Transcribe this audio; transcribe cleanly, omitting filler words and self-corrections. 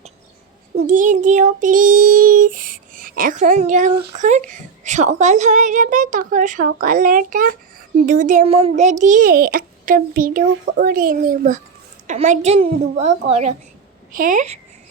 দিয়ে দিও প্লিজ। এখন যখন সকাল হয়ে যাবে তখন সকালেটা দুধের মধ্যে দিয়ে একটা ভিডিও করে নেব। আমার জন্য দোয়া করো, হ্যাঁ।